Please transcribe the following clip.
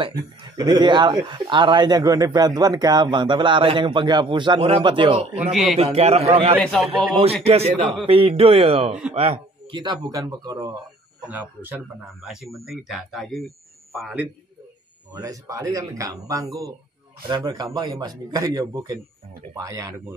Ini arahnya gone bantuan gampang, tapi lah arahnya yang penghapusan mumet yo. Tiga rong Musdes pindo yo. Wah, Kita bukan perkara penghapusan penambahan, sing penting data iki valid. Oleh valid kan gampang kok. Dan gampang ya Mas Mikir ya mungkin upaya.